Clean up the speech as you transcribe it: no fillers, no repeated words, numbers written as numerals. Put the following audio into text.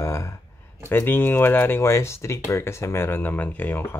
Pwedeng wala ring wire stripper kasi meron naman kayong